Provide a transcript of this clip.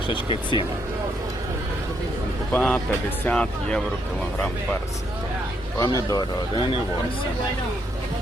Трошечки ціни. По 50 євро кілограм персиків. Помідори 1,8.